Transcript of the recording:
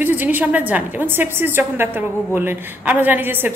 কিছু জিনিস আমরা জানি, যেমন সেপসিস যখন ডাক্তারবাবু বললেন, আমরা জানি যে।